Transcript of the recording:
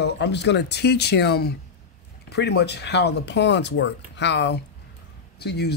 I'm just going to teach him pretty much how the ponds work, how to use.